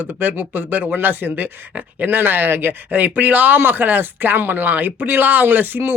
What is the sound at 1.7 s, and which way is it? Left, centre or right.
Speech, right.